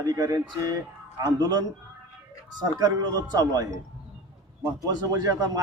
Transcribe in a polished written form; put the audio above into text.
अधिकाऱ्यांचे आंदोलन सरकारविरोधात चालू आहे. महत्त्वाचं म्हणजे आता.